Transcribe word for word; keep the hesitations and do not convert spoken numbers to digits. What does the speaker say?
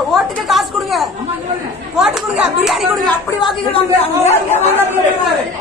ஓட்டுக்கு காசு கொடுங்க, ஓட்டு கொடுங்க, பிரியாணி கொடுங்க, அப்படி வாக்குகள் வாங்க.